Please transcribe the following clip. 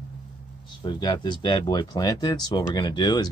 So we've got this bad boy planted. So what we're going to do is